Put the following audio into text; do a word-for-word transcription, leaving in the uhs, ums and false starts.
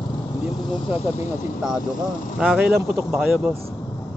Hindi mo mo sasabihin asintado ka. Nakakailang putok ba kayo, boss?